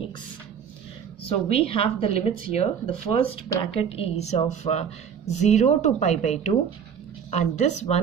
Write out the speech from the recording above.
X. So we have the limits here. The first bracket is of 0 to pi by 2, and this one